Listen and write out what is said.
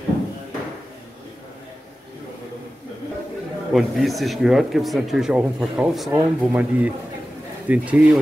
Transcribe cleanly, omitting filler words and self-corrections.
Und wie es sich gehört, gibt es natürlich auch einen Verkaufsraum, wo man den Tee und